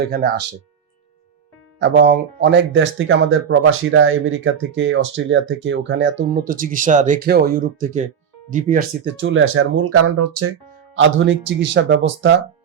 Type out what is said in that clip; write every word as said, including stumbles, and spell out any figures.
এখানে আসে এবং অনেক দেশ থেকে আমাদের প্রবাসীরা আমেরিকা থেকে, অস্ট্রেলিয়া থেকে, ওখানে এত উন্নত চিকিৎসা রেখেও ইউরোপ থেকে ডিপিআরসিতে চলে আসে। আর মূল কারণটা হচ্ছে আধুনিক চিকিৎসা ব্যবস্থা।